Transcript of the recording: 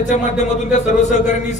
माध्यमातून त्या सर्व सहकाऱ्यांनी.